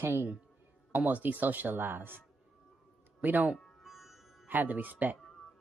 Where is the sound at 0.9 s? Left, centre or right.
Right.